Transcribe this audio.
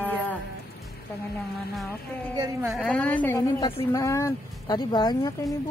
Pengen yang mana? Oke. 35-an, yang ini 45-an. Tadi banyak ini, Bu.